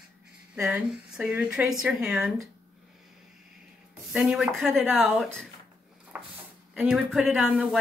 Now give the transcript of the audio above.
Then, so you would trace your hand. Then you would cut it out and you would put it on the